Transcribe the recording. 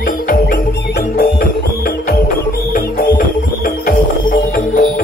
(no speech)